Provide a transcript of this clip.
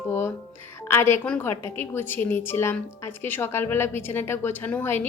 আর এখন ঘরটাকে গুছিয়ে নিচ্ছিলাম। আজকে সকালবেলা বিছানাটা গোছানো হয়নি।